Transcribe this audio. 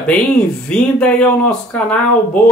Bem-vinda aí ao nosso canal, boa.